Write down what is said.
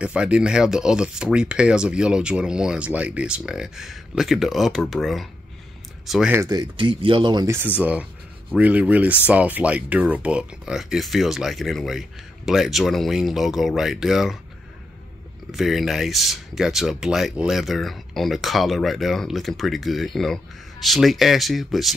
If I didn't have the other three pairs of yellow Jordan 1s like this, man. Look at the upper, bro. So it has that deep yellow, and this is a really, really soft, like Durabuck. It feels like it anyway. Black Jordan Wing logo right there. Very nice. Got your black leather on the collar right there. Looking pretty good, you know. Slick ashy, but